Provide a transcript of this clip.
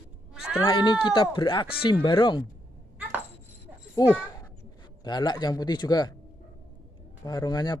Setelah ini kita beraksi barong. Galak yang putih juga. Barongannya.